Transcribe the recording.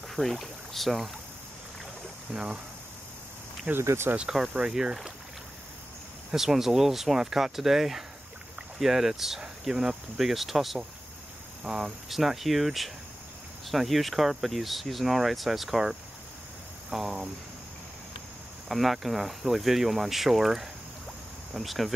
Creek. So, you know, here's a good sized carp right here. This one's the littlest one I've caught today, yet it's given up the biggest tussle. He's not huge. It's not a huge carp, but he's an alright sized carp. I'm not gonna really video him on shore. I'm just gonna